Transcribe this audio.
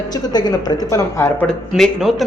ఖర్చుకు తగిన ప్రతిఫలం ఏర్పడుతుంది. నూతన